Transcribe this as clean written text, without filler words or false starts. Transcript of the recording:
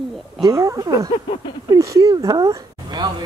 Yeah. Pretty cute, huh?